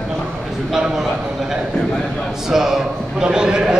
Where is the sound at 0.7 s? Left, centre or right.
Centre.